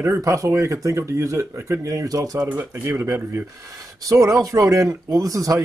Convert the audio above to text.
Every possible way I could think of to use it. I couldn't get any results out of it. I gave it a bad review. Someone else wrote in, well, this is how you